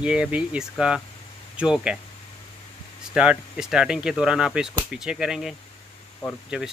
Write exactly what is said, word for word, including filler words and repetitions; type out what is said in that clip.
ये अभी इसका चोक है। स्टार्ट स्टार्टिंग के दौरान आप इसको पीछे करेंगे और जब।